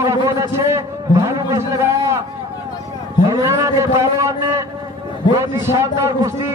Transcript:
बहुत अच्छे भालू कस लगाया हरियाणा के पहलवान ने, बहुत ही शानदार कुश्ती।